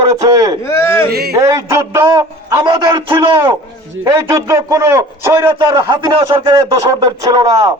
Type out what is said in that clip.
করেছে। এই যুদ্ধ আমাদের ছিল, এই যুদ্ধ কোন স্বৈরাচার হাসিনা সরকারের দোসরদের ছিল না।